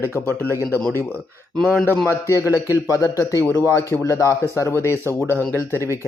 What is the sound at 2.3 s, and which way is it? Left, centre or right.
Speech, left.